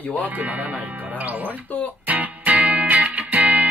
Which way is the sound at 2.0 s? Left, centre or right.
Right.